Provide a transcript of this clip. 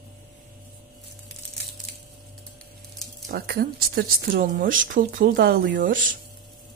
Bakın çıtır çıtır olmuş, pul pul dağılıyor.